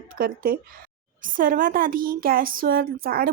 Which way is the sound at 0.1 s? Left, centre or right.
Right.